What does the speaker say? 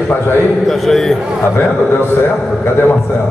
Itajaí? Itajaí. Tá vendo? Deu certo. Cadê Marcelo?